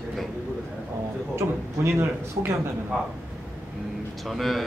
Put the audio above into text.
네. 좀 본인을 소개한다면? 저는.